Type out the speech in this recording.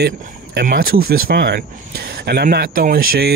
And my tooth is fine. And I'm not throwing shade.